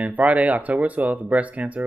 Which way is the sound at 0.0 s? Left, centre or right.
Right.